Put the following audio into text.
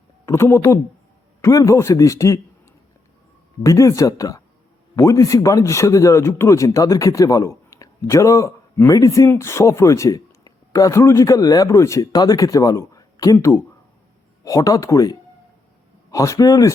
প্রথমত 12 হাউসের দৃষ্টি বিদেশ যাত্রা, বৈদেশিক বাণিজ্যের সাথে যারা যুক্ত রয়েছেন তাদের ক্ষেত্রে ভালো। যারা মেডিসিন শপ রয়েছে, প্যাথোলজিক্যাল ল্যাব রয়েছে তাদের ক্ষেত্রে ভালো। কিন্তু হঠাৎ করে হসপিটাল।